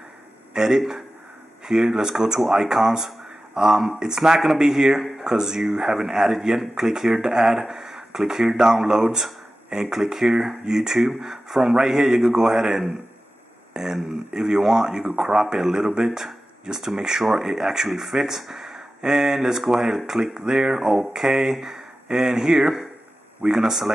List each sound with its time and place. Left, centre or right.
0.5 s a man's voice: centre